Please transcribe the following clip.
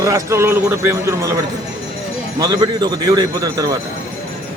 రాష్ట్రంలో కూడా ప్రేమించడం మొదలు పెడతారు. మొదలుపెట్టి వీడు ఒక దేవుడు అయిపోతాడు తర్వాత.